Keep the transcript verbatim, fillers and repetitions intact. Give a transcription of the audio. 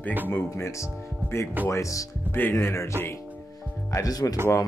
Big movements, big voice, big energy. I just went to Walmart.